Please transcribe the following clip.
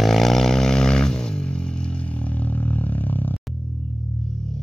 (no speech)